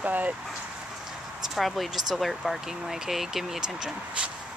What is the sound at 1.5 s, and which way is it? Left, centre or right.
Speech, centre.